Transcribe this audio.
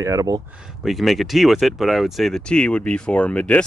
Edible, but you can make a tea with it, but I would say the tea would be for medicinal.